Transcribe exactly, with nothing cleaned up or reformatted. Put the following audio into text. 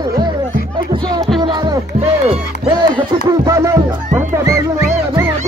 Eh, eh, eh, eh, eh, eh, eh, eh, eh,